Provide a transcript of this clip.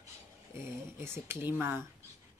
Ese clima.